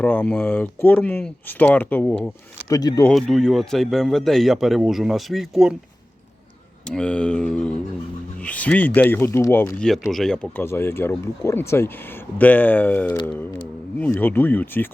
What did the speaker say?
Корму стартового. Тоді догодую оцей БМВД, і я перевожу на свій корм. Свій, де й годував, є теж, я показав, як я роблю корм цей, де, ну, й годую цих.